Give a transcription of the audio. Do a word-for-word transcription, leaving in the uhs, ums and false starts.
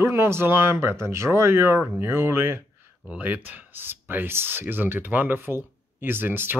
Turn off the lamp and enjoy your newly lit space. Isn't it wonderful? Easy instruction.